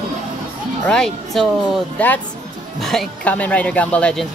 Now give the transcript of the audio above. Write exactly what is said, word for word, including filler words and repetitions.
Alright, so that's my Kamen Rider Ganba Legends.